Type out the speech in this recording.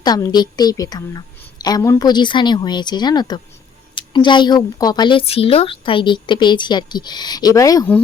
দেখতেই পেতাম না, এমন পজিশানে হয়েছে জানো তো। যাই হোক, কপালে ছিল তাই দেখতে পেয়েছি আর কি। এবারে।